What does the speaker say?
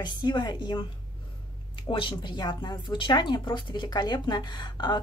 Красивое и очень приятное звучание, просто великолепное.